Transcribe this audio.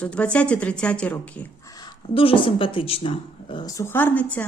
20-30 роки. Дуже симпатична сухарниця.